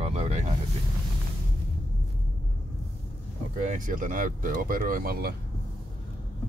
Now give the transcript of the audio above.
Löydä ihan heti. Okei, sieltä näyttöä operoimalla.